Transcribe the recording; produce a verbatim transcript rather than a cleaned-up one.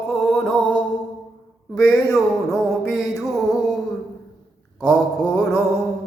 কখনো বেদন বিধুর, কখনো।